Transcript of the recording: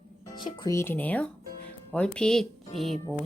19일이네요. 얼핏 이 뭐